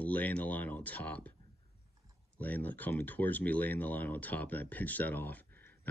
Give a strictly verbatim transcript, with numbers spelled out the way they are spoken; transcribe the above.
Laying the line on top, laying the, coming towards me, laying the line on top, and I pinch that off.